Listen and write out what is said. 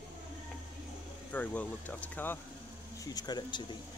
Very well looked after car. Huge credit to the